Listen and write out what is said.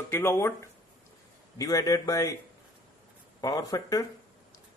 Kilowatt divided by power factor.